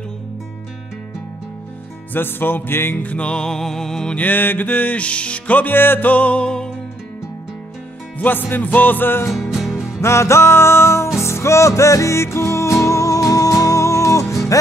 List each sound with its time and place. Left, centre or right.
2.1 s music: left; by 4.2 s centre
4.2 s music: left
8.2 s music: left
9.3 s music: centre
10.0 s music: left